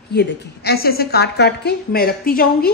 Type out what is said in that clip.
ये देखिए ऐसे ऐसे काट काट के मैं रखती जाऊंगी।